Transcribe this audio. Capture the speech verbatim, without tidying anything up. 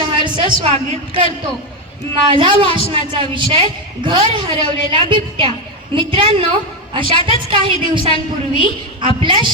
सहर्ष स्वागत करतो. माझा भाषणाचा विषय घर हरवलेला बिबट्या. मित्रांनो, अशातच काही दिवसांपूर्वी आपल्या.